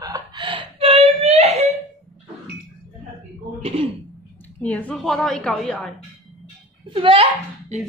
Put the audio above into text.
救命！你也是画到一高一矮。是呗？你。